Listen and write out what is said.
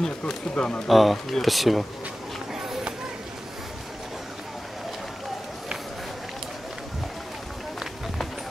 Нет, вот сюда надо. А, спасибо.